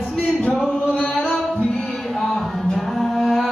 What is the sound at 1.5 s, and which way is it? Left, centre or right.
Music, centre.